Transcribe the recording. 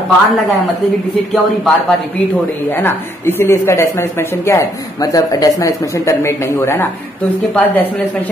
बार लगा है, मतलब ये डिजिट क्या हो रही है, बार बार रिपीट हो रही है ना, इसीलिए इसका डेसिमल एक्सपेंशन क्या है, मतलब decimal expansion terminate नहीं हो रहा है ना। तो इसके पास डेसिमल एक्सपेंशन।